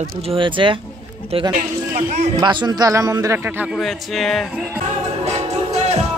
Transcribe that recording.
পুজো হয়েছে। তো এখানে বাসন্তলা মন্দিরে একটা ঠাকুর হয়েছে।